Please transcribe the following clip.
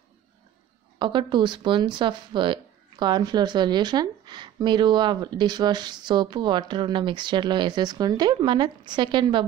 ఒక 2 spoons of cornflour solution మీరు ఆ dish wash soap water ఉన్న మిక్స్చర్లో వేసేసుకుంటే మన సెకండ్ బబుల్.